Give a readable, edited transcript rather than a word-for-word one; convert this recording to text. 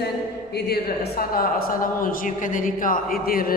يدير salle à manger وكذلك يدير.